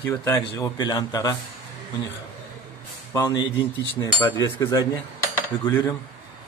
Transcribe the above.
Также Opel Antara. У них вполне идентичная подвеска задняя. Регулируем.